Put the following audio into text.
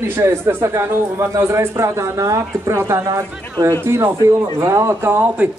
Finišēs, tas tā kā, nu, man uzreiz prātā nāk kinofilma Velna kalpi.